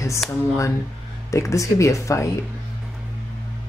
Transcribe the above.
Someone, this could be a fight.